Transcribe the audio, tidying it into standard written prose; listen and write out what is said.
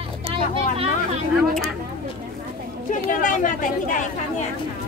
ชุดนี้ได้มาแต่ที่ใดคะเนี่ย?